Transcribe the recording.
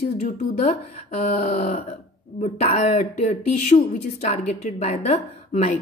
Is due to the tissue which is targeted by the